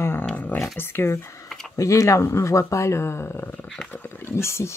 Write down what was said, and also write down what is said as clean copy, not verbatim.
Voilà, parce que, vous voyez, là, on ne voit pas le... Ici.